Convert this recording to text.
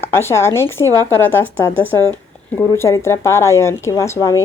अशा अनेक सेवा करत असतात, जसं गुरुचरित्र पारायण किंवा स्वामी.